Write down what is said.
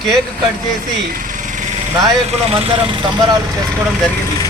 Cake cut చేసి నాయకులమందరం సంబరాలు చేసుకోవడం జరిగింది.